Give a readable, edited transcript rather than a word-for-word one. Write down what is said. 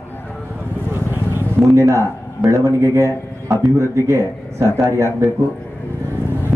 ಮುಂದಿನ ಬೆಳವಣಿಗೆಗೆ, ಅಭಿವೃದ್ಧಿಗೆ ಸಹಕಾರಿಯಾಗಬೇಕು.